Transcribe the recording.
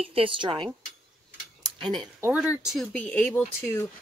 This drawing, and in order to be able to